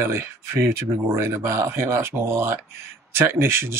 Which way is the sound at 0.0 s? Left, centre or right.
Right.